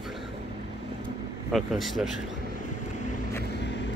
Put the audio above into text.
Arkadaşlar.